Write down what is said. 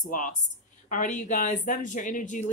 lost. Alrighty, you guys, that is your energy.